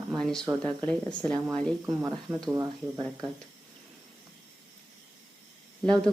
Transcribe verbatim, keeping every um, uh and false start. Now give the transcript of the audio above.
മാന്യ ശ്രോതാക്കളെ, അസ്സലാമു അലൈക്കും വറഹ്മത്തുള്ളാഹി വബറകാതുഹു. Love the.